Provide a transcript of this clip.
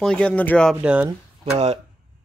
Only getting the job done, but